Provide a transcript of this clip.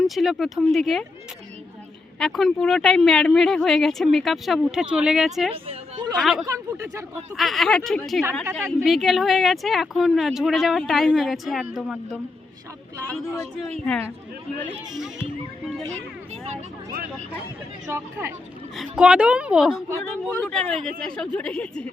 ছিল প্রথম দিকে, এখন পুরোটাই ম্যাড়মেড়ে হয়ে গেছে, মেকআপ সব উঠে চলে গেছে। হ্যাঁ ঠিক ঠিক, বিকেল হয়ে গেছে, এখন ঝরে যাওয়ার টাইম হয়ে গেছে একদম একদম। শুধু হচ্ছে ওই হ্যাঁ, কি বলে, কদম্ব। মুন্ডুটা রয়ে গেছে, সব ঝরে গেছে।